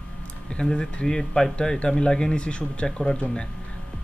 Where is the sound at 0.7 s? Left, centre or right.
Centre.